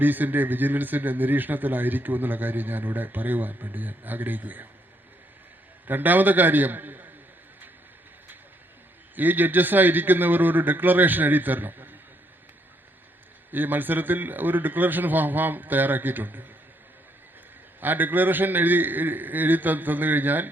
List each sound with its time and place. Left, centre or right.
0.0 s a man's voice: right
5.9 s a man's voice: right
9.1 s a man's voice: right
13.5 s a man's voice: right
17.7 s a man's voice: right